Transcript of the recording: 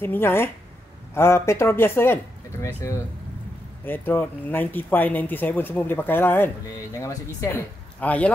Minyak eh. Petrol biasa kan? Petrol biasa. Petrol 95, 97 semua boleh pakai lah kan? Boleh, jangan masuk diesel je. Ah, yalah.